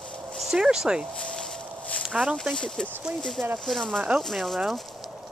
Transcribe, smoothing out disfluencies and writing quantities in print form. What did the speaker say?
Seriously. I don't think it's as sweet as that I put on my oatmeal, though.